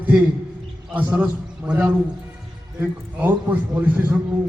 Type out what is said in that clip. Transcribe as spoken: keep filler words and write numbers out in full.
થી આ સરસ મજાનું એક આઉટપોસ્ટ પોલીસ સ્ટેશનનું.